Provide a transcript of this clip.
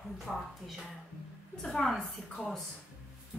Infatti, cioè, non si fanno queste cose.